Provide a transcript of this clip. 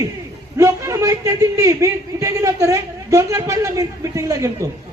लोकांना माहित नाही दिंडी. मी कुठे गेलो होतो रे? डोंगरपाडला मिटिंगला गेलतो.